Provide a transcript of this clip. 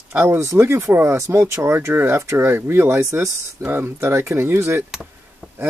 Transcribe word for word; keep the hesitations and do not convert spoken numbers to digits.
I was looking for a small charger after I realized this, um, that I couldn't use it.